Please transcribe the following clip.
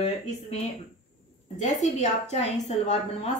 इसमें जैसे भी आप चाहें सलवार बनवा।